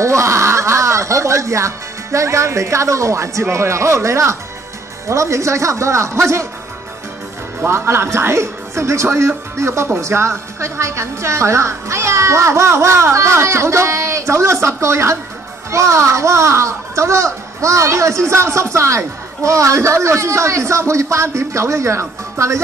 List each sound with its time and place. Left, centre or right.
0.0 s a child's voice: right
7.6 s a child's voice: right